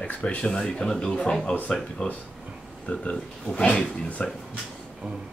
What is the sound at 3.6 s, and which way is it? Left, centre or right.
Speech, centre.